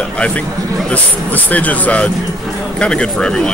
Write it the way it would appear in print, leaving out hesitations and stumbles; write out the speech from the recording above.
I think this stage is kind of good for everyone.